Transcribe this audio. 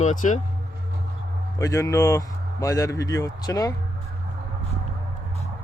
আছে, ওই জন্য বাজার ভিডিও হচ্ছে না।